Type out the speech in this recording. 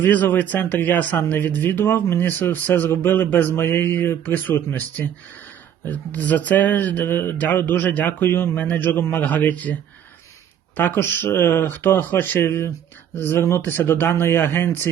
Візовий центр я сам не відвідував, мені все зробили без моєї присутності. За це дуже дякую менеджеру Маргариті. Також, хто хоче звернутися до даної агенції,